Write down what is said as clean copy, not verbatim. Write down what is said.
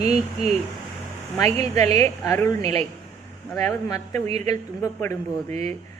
நீக்கி மகிழ்தலே அருள்நிலை. அதாவது மற்ற உயிர்கள் துன்பப்படும் போது.